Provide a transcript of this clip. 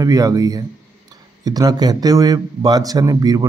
भी आ गई है। इतना कहते हुए बादशाह ने बीरबल।